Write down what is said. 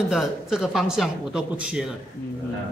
的这个方向我都不切了。